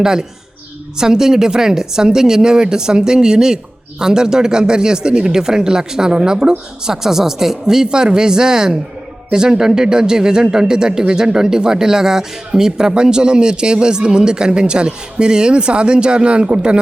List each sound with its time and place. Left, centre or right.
0.0 s a woman's voice: centre